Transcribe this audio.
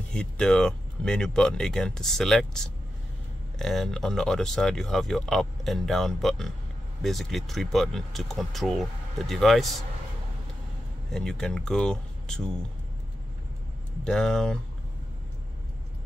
Hit the menu button again to select, and on the other side you have your up and down button. Basically three buttons to control the device, and you can go to down.